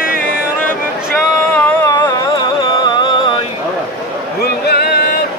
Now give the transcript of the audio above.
بشاي والغير.